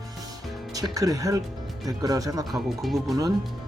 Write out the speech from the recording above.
체크를 해야 될 거라 생각하고 그 부분은.